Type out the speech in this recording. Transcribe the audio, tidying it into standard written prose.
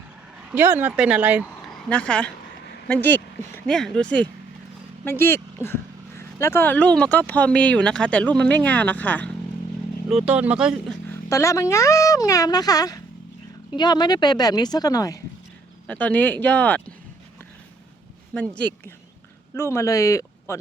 ยอดมาเป็นอะไรนะคะ มันหยิกเนี่ยดูสิ มันหยิก แล้วก็ลูกมันก็พอมีอยู่นะคะ แต่ลูกมันไม่งามอะค่ะ ดูต้นมันก็ตอนแรกมันงามงามนะคะ ยอดไม่ได้เป็นแบบนี้สักหน่อย แต่ตอนนี้ยอด มันหยิก ลูกมาเลย